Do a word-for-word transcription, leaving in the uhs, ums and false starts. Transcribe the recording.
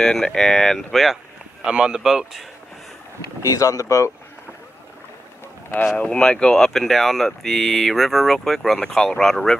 And but yeah, I'm on the boat. He's on the boat. Uh, we might go up and down the river real quick. We're on the Colorado River.